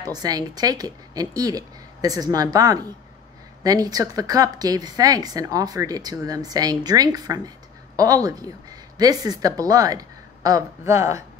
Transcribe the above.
Saying, "Take it and eat it. This is my body." Then he took the cup, gave thanks, and offered it to them, saying, "Drink from it, all of you. This is the blood of the